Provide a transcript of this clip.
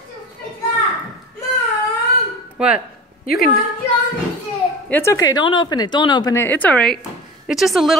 Mom. What? You can. It's okay. Don't open it. Don't open it. It's all right. It's just a little.